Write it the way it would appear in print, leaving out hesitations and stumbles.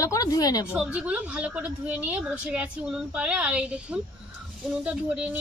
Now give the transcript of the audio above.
ভালো করে ধুয়ে নেব। সবজিগুলো ভালো করে ধুয়ে নিয়ে বসে গেছি উনুন পাড়ে। আর এই দেখুন উনুনটা ধরে নিয়ে।